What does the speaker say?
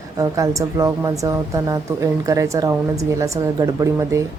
कालचा ब्लॉग माझा होता ना, तो एंड करायचा राहूनच गेला सगळ्या गडबडीमध्ये.